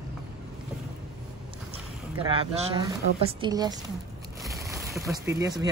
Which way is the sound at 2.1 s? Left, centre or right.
Centre.